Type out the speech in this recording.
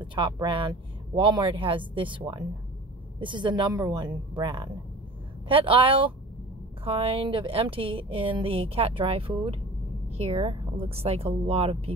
The top brand. Walmart has this one. This is the number one brand. Pet aisle, kind of empty in the cat dry food here. Looks like a lot of people.